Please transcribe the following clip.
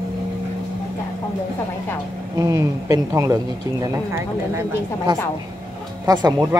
จากทองเหลืองสมัยเก่า เป็นทองเหลืองจริงๆเลยนะ ทองเหลืองจริงๆสมัยเก่า ถ้าสมมุติว่า